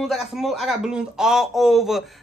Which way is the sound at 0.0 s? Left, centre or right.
Centre.